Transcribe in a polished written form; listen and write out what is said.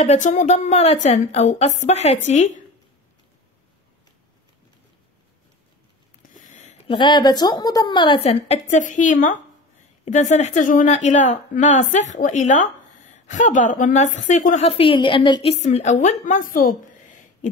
الغابة مدمرة أو أصبحت الغابة مدمرة. التفحيمة، إذا سنحتاج هنا إلى ناسخ وإلى خبر، والناسخ سيكون حرفيا لأن الاسم الأول منصوب.